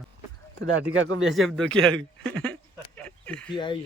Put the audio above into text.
તો દાદી કાકો બે શબ્દો કે. તિથિ આવી.